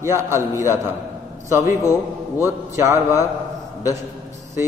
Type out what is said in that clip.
या अलमीरा था, सभी को वो 4 बार डस्ट से।